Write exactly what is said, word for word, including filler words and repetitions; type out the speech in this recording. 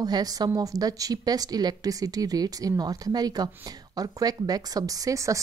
Has some of the cheapest electricity rates in North America. और क्वेकबेक सबसे सस्ता।